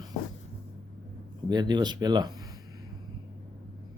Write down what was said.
2 દિવસ પહેલાં.